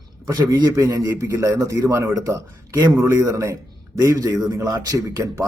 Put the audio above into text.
പക്ഷേ BJPയെ ഞാൻ ജയിപ്പിക്കില്ല എന്ന തീരുമാനമെടുത്ത കെ മുരളീധരനെ ദയവ് ചെയ്ത് നിങ്ങൾ ആക്ഷേപിക്കാൻ.